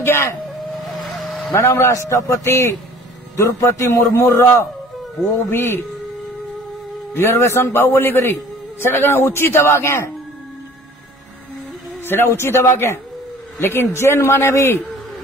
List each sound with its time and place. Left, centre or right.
0.0 s speech: left
0.7 s vehicle: centre
1.5 s a man's voice: left
7.2 s a man's voice: left
12.0 s a man's voice: left